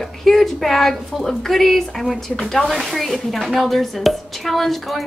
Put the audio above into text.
Huge bag full of goodies. I went to the Dollar Tree. If you don't know, there's this challenge going